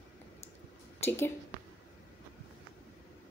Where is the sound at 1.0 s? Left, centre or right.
Centre.